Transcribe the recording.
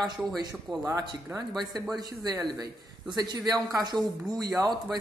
Cachorro aí chocolate grande, vai ser Bully XL, velho. Se você tiver um cachorro blue e alto, vai